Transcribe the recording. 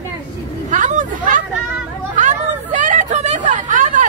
همون زره تو بزن.